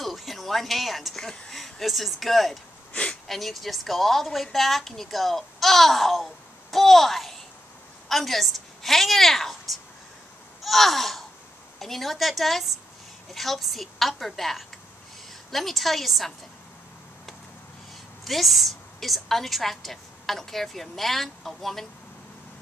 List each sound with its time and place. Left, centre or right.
0.0 s a sound: centre
1.5 s a woman's voice: centre
2.9 s a sound: centre
3.3 s a woman's voice: centre
10.6 s babbling: centre
11.8 s a woman's voice: centre
18.2 s a woman's voice: centre